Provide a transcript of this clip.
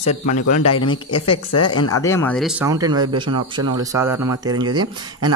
Set பண்ணிக்கொள்ளும் dynamic எஃபெக்ட்ஸை. And அதே மாதிரி sound and vibration option உங்களுக்கு சாதாரணமாக தெரிஞ்சது. அண்ட்